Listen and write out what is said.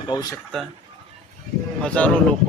पाहू शकता, हजारो लोक.